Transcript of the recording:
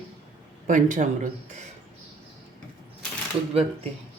पंचामृत, उदबत्ती.